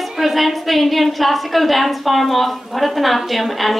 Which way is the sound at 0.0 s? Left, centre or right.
Centre.